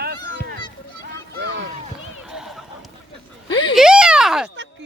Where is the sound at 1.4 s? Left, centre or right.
Right.